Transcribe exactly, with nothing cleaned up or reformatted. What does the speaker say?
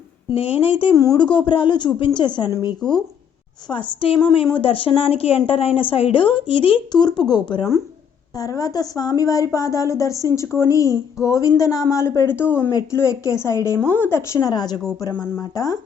నేనైతే మూడు గోపురాలు చూపించేశాను మీకు. ఫస్ట్ ఏమో మేము దర్శనానికి ఎంటర్ అయిన సైడు ఇది తూర్పు గోపురం. తర్వాత స్వామివారి పాదాలు దర్శించుకొని గోవిందనామాలు పెడుతూ మెట్లు ఎక్కే సైడ్ ఏమో దక్షిణ రాజగోపురం అన్నమాట.